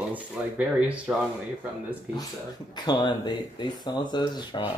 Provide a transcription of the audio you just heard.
Like very strongly from this pizza. Come on, they smell so strong.